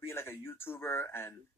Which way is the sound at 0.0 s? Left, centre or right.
Left.